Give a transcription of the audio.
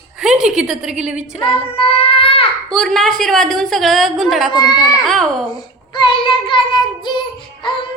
निकिता तर गेले विचारायला. पूर्ण आशीर्वाद देऊन सगळं गुंतडा करून ठेवला. आओ. पहिलं गणेशजी.